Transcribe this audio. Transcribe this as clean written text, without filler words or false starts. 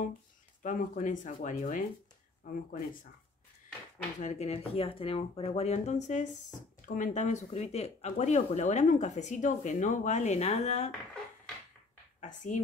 Vamos con esa, Acuario, ¿eh? Vamos con esa. Vamos a ver qué energías tenemos para Acuario. Entonces, comentame, suscríbete. Acuario, colaborame un cafecito que no vale nada. Así.